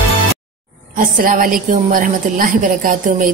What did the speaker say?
अस्सलाम वालेकुम वरहमतुल्लाहि वबरकातुहू।